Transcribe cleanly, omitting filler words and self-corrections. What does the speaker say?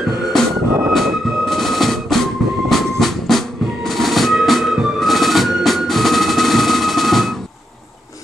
(no speech)